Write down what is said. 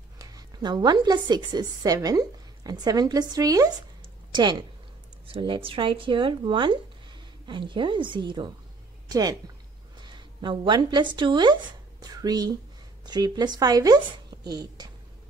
Now 1 plus 6 is 7 and 7 plus 3 is 10. So let's write here 1 and here 0, 10. Now 1 plus 2 is 3, 3 plus 5 is 8.